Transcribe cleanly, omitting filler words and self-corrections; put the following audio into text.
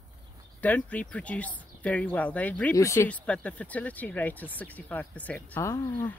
Don't reproduce very well. They reproduce, but the fertility rate is 65%. Ah.